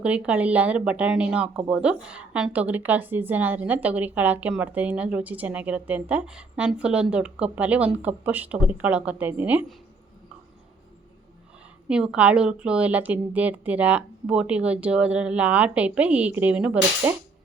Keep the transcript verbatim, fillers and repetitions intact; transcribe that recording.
ತೊಗರಿಕಾಳು ಇಲ್ಲ ಅಂದರೆ ಬಟಾಣಿನೂ ಹಾಕ್ಕೋಬೋದು. ನಾನು ತೊಗರಿಕಾಳು ಸೀಸನ್ ಆದ್ದರಿಂದ ತೊಗರಿಕಾಳು ಹಾಕಿ ಮಾಡ್ತಾಯಿದ್ದೀನಿ, ಇನ್ನೊಂದು ರುಚಿ ಚೆನ್ನಾಗಿರುತ್ತೆ ಅಂತ. ನಾನು ಫುಲ್ ಒಂದು ದೊಡ್ಡ ಕಪ್ಪಲ್ಲಿ ಒಂದು ಕಪ್ಪಷ್ಟು ತೊಗರಿಕಾಳು ಹಾಕೋತಾ ಇದ್ದೀನಿ. ನೀವು ಕಾಳು ಹುರುಕ್ಳು ಎಲ್ಲ ತಿಂದೇ ಇರ್ತೀರ, ಬೋಟಿ ಗೊಜ್ಜು ಅದರಲ್ಲೆಲ್ಲ ಆ ಟೈಪೇ ಈ ಗ್ರೇವಿನೂ ಬರುತ್ತೆ.